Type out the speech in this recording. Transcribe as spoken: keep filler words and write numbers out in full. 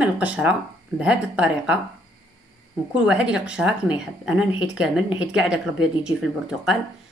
القشرة بهذه الطريقة، وكل واحد يقشرها كما يحب. أنا نحيت كامل، نحيت كاع داك الأبيض يجي في البرتقال.